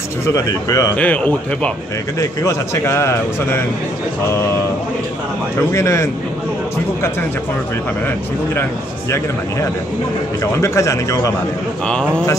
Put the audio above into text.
주소가 돼 있고요. 네, 오 대박. 네, 근데 그거 자체가 우선은 결국에는 중국 같은 제품을 구입하면 중국이랑 이야기를 많이 해야 돼요. 그러니까 완벽하지 않은 경우가 많아요. 아.